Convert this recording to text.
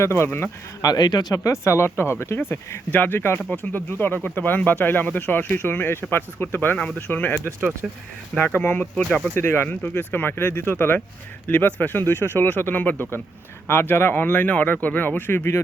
পারবেন না। আর এইটা হচ্ছে আপনার সালোয়ারটা হবে, ঠিক আছে? যার যে কালারটা পছন্দ দ্রুত অর্ডার করতে পারেন, বা চাইলে আমাদের সরাসরি শোরুমে এসে পারচেস করতে পারেন। আমাদের শোরুমের অ্যাড্রেসটা হচ্ছে Dhaka Mohammadpur Japan city garden, Tokyo square মার্কেটের দ্বিতীয় তলায় লিবাস ফ্যাশন, 216 নম্বর দোকান। আর যারা অনলাইনে অর্ডার করবেন অবশ্যই ভিডিও।